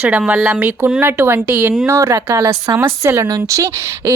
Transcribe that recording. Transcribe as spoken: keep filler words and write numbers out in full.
వల్ల మీకున్నటువంటి ఎన్నో రకాల సమస్యల నుంచి.